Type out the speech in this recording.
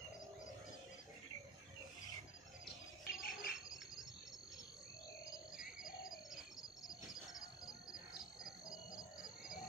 (no speech)